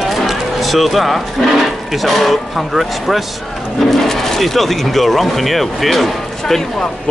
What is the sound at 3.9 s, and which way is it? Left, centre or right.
Speech, centre.